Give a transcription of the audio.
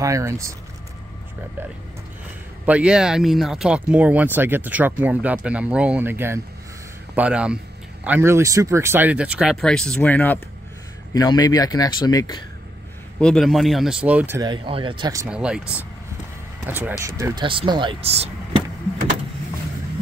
Sirens. Scrap Daddy. But yeah, I mean, I'll talk more once I get the truck warmed up and I'm rolling again. But I'm really super excited that scrap prices went up. You know, maybe I can actually make a little bit of money on this load today. Oh, I gotta test my lights. That's what I should do, test my lights.